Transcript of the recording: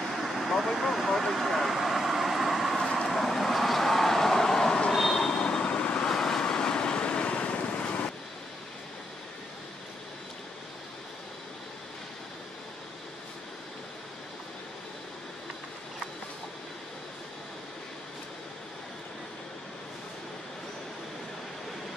មកវិញមកមកទៅឆ្ងាយ។